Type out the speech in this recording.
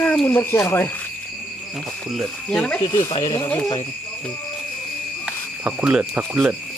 มันเขียนคอย ผักคุณเลิศ ยังไหม ชื่อไฟเลยครับชื่อไฟ ผักคุณเลิศผักคุณเลิศ